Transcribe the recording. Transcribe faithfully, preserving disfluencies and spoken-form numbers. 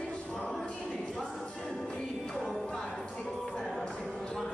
From the beginning, one, two, three, four, five, six, seven, eight. One.